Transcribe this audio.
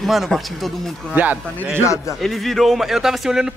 Mano, bati em todo mundo quando Viado, não tá nem ligado. Ele virou uma. Eu tava assim olhando.